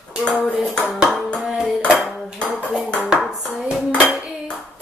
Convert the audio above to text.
Wrote it down and read it out, hoping it would save me.